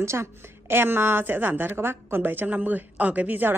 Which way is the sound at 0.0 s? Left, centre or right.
Right.